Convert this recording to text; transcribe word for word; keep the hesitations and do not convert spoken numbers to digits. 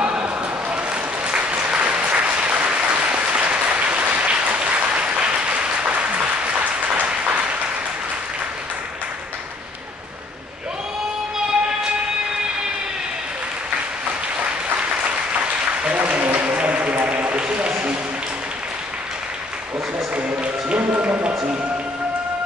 ただいまの決まり手は押し出し。押し出して千代丸の勝ち。